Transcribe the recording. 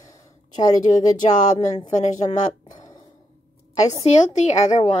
Try to do a good job and finish them up. I sealed the other one.